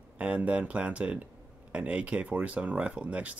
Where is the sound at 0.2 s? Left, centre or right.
Centre.